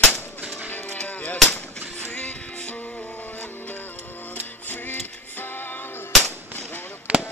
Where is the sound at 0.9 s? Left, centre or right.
Left.